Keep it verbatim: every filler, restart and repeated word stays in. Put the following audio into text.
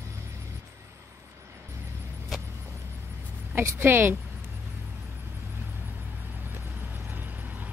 Ice plane.